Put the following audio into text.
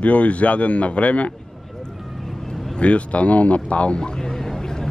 Бил изяден на време и е станал на палма.